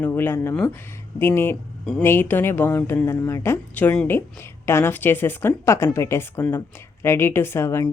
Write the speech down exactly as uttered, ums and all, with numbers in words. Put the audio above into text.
నువ్వుల అన్నము. దీన్ని నెయ్యితోనే బాగుంటుందన్నమాట. చూడండి, టర్న్ ఆఫ్ చేసేసుకొని పక్కన పెట్టేసుకుందాం. Ready to serve అండి.